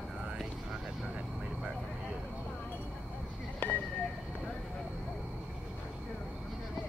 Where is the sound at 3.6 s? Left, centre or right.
Left.